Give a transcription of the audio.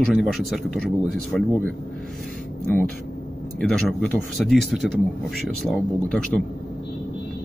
Служение вашей церкви тоже было здесь, во Львове. Вот. И даже готов содействовать этому вообще, слава Богу. Так что.